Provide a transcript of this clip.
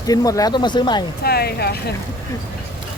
กินหมดแล้วต้องมาซื้อใหม่ ใช่ค่ะ